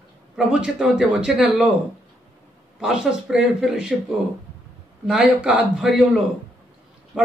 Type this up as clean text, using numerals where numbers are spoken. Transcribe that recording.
ప్రభు చిత్తం అయితే వచ్చే నెలలో pastors prayer fellowship నా యొక్క ఆధ్వర్యంలో.